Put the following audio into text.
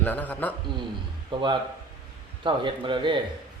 แล้วนะครับเนาะ เพราะว่าเจ้าเฮ็ดมาแล้วเด้